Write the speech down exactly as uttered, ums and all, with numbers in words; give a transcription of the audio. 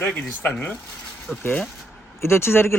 ఇది ఇస్తాను. ఓకే, ఇది వచ్చేసరికి.